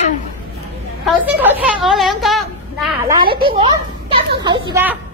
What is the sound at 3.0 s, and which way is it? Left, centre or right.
A woman's voice, centre.